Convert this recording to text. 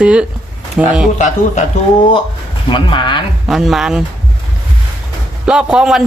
ซื้อ นี่ สาธุ สาธุ สาธุ หมานหมาน มันมัน รอบของวัน